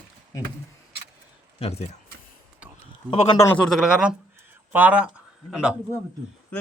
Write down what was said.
എടുത്തേ. അപ്പോൾ കണ്ടോളാം സുഹൃത്തുക്കളെ, കാരണം പാറ കണ്ടോ?